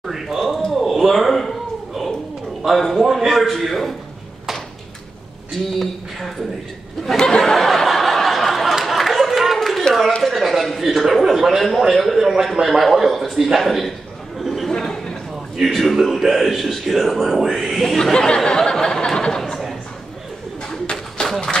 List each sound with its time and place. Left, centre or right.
0.0 s a sound: centre
2.6 s a man's voice: centre
5.8 s speech: centre
7.2 s a sound: centre
8.7 s chatter: centre
10.2 s a man's voice: centre
14.4 s chatter: centre
14.7 s chatter: centre
15.5 s a man's voice: centre
18.1 s speech: centre
19.4 s a sound: centre
20.9 s a sound: centre